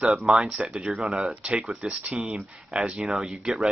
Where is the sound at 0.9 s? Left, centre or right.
Centre.